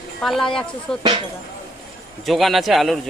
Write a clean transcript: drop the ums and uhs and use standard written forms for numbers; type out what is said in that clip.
পাল্লা 170 টাকা। যোগান আছে আলুর?